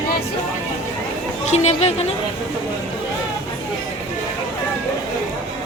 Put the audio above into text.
কি নেবে এখানে?